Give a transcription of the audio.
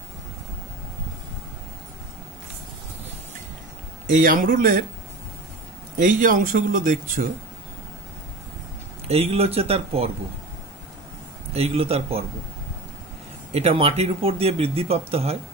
এই আমরুলের এই যে অংশগুলো দেখছো, এইগুলো হচ্ছে তার পর্ব, এইগুলো তার পর্ব। এটা মাটির উপর দিয়ে বৃদ্ধিপ্রাপ্ত হয়।